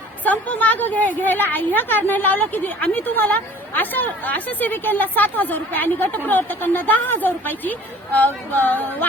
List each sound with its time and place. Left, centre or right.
0.3 s a woman's voice: left